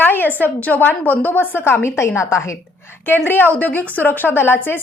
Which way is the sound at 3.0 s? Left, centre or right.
Left.